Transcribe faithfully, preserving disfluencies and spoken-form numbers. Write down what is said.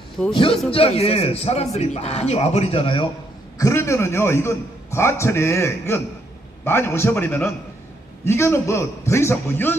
도우심의 손길이 현장에 있었으면 좋겠습니다. 사람들이 많이 와버리잖아요. 그러면은요, 이건 과천에 이건 많이 오셔버리면은 이거는 뭐 더 이상 뭐 연.